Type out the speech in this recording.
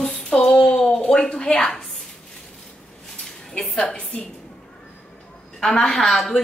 Custou R$ 8. Esse amarrado.